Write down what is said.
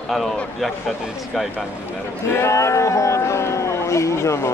焼きたてに近い感じになるんで。なるほど、いいじゃない。